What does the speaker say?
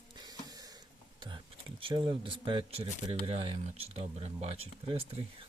Так, підключили в диспетчері, перевіряємо, чи добре бачить пристрій.